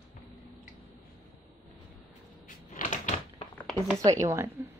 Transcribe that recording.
Is this what you want?